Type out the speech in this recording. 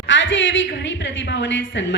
આજે એવી ઘણી પ્રતિભાઓને સન્માન.